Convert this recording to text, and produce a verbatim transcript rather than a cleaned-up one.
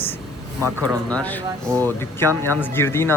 Makaronlar. O dükkan yalnız girdiğin.